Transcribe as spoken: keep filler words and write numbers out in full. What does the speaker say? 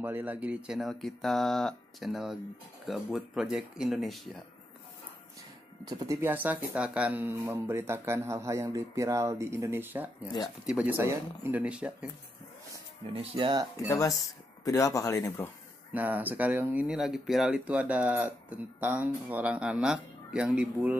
Kembali lagi di channel kita, channel Gabut Project Indonesia. Seperti biasa kita akan memberitakan hal-hal yang viral di Indonesia ya, Ya. Seperti baju saya nih, Indonesia ya. Indonesia. ya. Kita bahas video apa kali ini, bro? Nah, sekarang ini lagi viral itu ada tentang seorang anak yang dibully.